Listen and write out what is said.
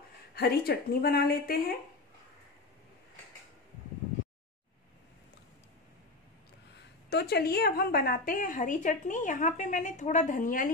हरी चटनी बना लेते हैं। तो चलिए अब हम बनाते हैं हरी चटनी। यहाँ पे मैंने थोड़ा धनिया